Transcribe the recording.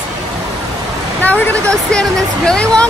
Now we're gonna go stand in this really long